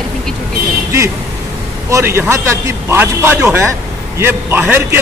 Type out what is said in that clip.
की छुट्टी जी, और यहाँ तक कि भाजपा जो है ये बाहर के।